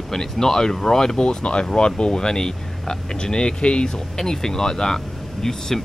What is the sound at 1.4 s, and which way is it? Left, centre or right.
Speech, left.